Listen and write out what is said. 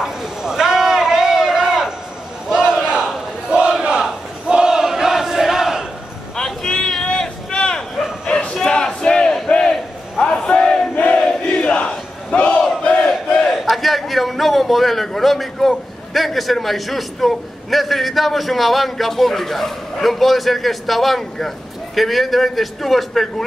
Laboral! Folga! Folga! Folga xeral! Aquí están! E xa se ve as 100 medidas do PP. Aquí hai que ir a un novo modelo económico, ten que ser máis xusto, necesitamos unha banca pública. Non pode ser que esta banca, que evidentemente estuvo especulando.